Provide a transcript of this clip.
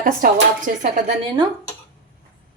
Stove off చేసా కదా నేను.